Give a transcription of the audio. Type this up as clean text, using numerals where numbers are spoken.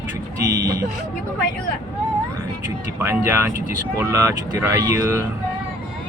Cuti. Ni pun baik juga. Cuti panjang, cuti sekolah, cuti raya.